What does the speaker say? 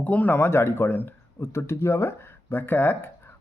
হুকুমনামা জারি করেন? উত্তরটি কী হবে? ব্যাখ্যা 1।